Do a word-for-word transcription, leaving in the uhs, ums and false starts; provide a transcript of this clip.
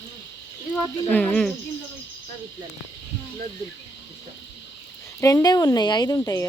ఉమ్, ఉమ్. రెండే ఉన్నాయి, ఐదు ఉంటాయి.